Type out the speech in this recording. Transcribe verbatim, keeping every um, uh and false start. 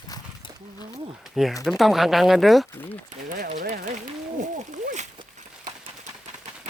เนี่ยน้ำตำขางกลางกันเด้อ เอาเลยเอาเลยเอาเลย